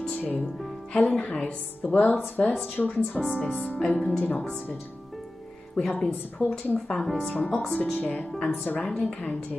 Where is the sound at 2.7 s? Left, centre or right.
Left.